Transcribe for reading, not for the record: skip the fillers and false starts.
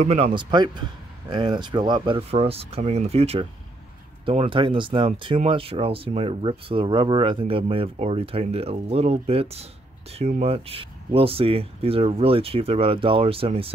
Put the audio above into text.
On this pipe, and that should be a lot better for us coming in the future. Don't want to tighten this down too much or else you might rip through the rubber. I think I may have already tightened it a little bit too much. We'll see. These are really cheap. They're about $1.76.